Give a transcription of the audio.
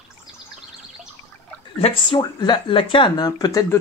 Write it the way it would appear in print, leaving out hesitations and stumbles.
L'action, la canne, hein, peut être de